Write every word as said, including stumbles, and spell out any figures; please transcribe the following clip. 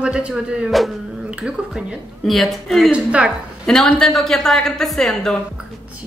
Вот эти вот эм, клюковка, нет? Нет. Значит так. Eu não entendo o que está acontecendo.